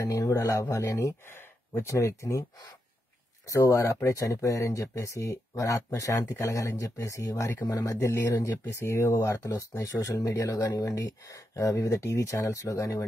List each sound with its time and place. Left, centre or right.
0.0 s speech: left
1.3 s speech: left
3.4 s speech: left